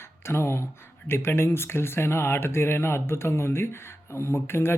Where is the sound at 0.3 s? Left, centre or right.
Left.